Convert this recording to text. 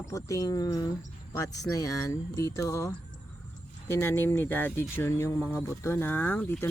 Puting pots na yan, dito tinanim ni Daddy Jun yung mga buto ng dito.